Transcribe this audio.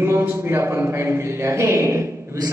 Minimum speed आपण find केलेली आहे.